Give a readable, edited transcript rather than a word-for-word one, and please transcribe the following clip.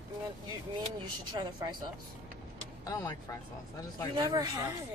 You mean you should try the fry sauce? I don't like fry sauce. I just like You never had.